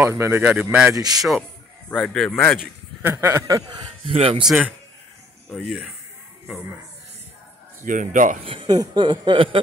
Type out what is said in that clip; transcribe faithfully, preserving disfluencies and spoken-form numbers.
Man, they got the magic shop right there. Magic. You know what I'm saying? Oh, yeah. Oh, man. It's getting dark.